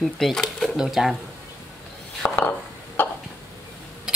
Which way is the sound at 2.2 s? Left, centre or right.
Left.